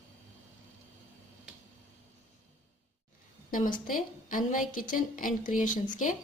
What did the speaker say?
ನಮಸ್ತೆ, Anvay kitchen and ಕ್ರಿಯೇಷನ್ಸ್ಗೆ.